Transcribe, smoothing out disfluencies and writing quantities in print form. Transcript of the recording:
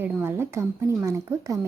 వల్ల కంపెనీ మనకు.